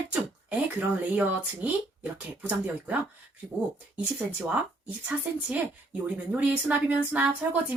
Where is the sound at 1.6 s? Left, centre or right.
Centre.